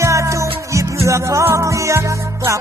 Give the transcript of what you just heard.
ยจุงอีเผือกคลอเคลียกลับ